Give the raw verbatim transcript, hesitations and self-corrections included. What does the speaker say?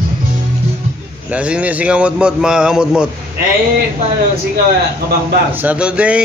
Lasing niya si Kamotmot, mga kamotmot. Eh, paano si Kabangbang? Saturday.